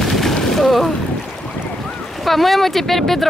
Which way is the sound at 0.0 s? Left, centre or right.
Centre.